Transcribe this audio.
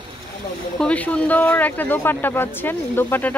খুবই সুন্দর একটা দোপাট্টা পাচ্ছেন, দোপাট্টাটা।